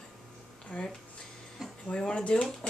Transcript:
Alright, and what you want to do